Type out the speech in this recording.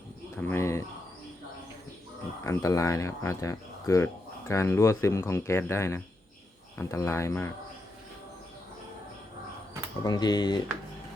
ทำให้ อันตรายนะครับ อาจจะเกิดการรั่วซึมของแก๊สได้นะ อันตรายมาก เพราะบางที